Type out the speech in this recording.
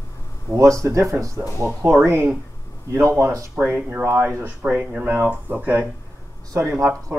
What's the difference though? Well, chlorine, you don't want to spray it in your eyes or spray it in your mouth, okay? Sodium hypochlorite.